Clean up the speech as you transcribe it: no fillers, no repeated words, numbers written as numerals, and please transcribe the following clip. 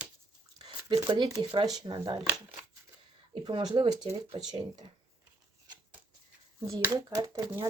Відкладіть їх краще надальше. І по можливості відпочиньте. Діви, карта дня.